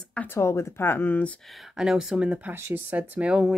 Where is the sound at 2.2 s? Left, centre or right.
Right.